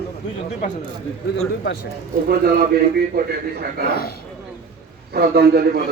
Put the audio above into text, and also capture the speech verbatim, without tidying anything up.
দুই পাশে। উপজেলা বিএনপি কটিয়াদী শাখা শ্রদ্ধাঞ্জলি।